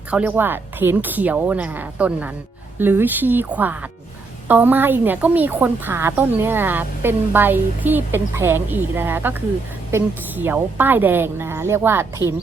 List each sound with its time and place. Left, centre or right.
0.1 s speech: centre